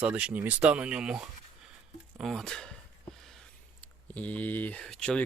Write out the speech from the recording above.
Посадочні міста на ньому. От. І чоловік.